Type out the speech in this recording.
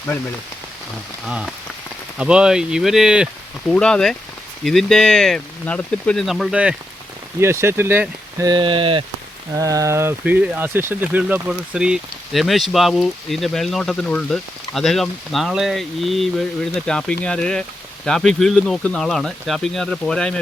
അപ്പോൾ ഇവർ കൂടാതെ ഇതിന്റെ നടത്തിപ്പിന് നമ്മളുടെ ഈ എസ്റ്റേറ്റിലെ Assistant field officer Shri Ramesh Babu ഇതിന്റെ മേൽനോട്ടത്തിനുണ്ട്. അദ്ദേഹം നാളെ ഈ വരുന്ന ടാപ്പിങ്ങുകാർ ടാപ്പിംഗ് ഫീൽഡ് നോക്കുന്ന ആളാണ്. ടാപ്പിങ്ങുകാരുടെ പോരായ്മ.